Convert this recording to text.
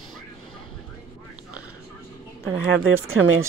But I have this commission.